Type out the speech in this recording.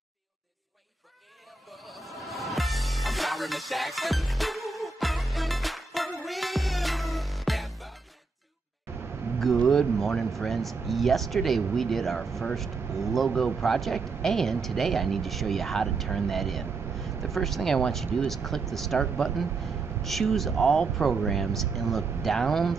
Good morning, friends. Yesterday we did our first logo project, and today I need to show you how to turn that in. The first thing I want you to do is click the start button, choose all programs, and look down